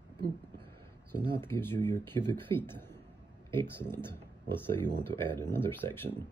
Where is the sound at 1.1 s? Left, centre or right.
Right.